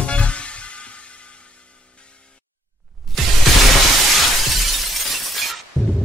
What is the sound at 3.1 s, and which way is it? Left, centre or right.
Music, centre.